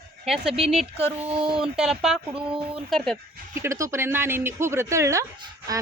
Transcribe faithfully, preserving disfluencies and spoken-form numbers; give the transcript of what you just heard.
हे असं बी नीट करून त्याला पाकडून करतात. तिकडे तोपर्यंत नाणींनी खोबरं तळलं.